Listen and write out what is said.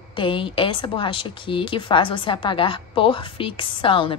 Tem essa borracha aqui que faz você apagar por fricção, né?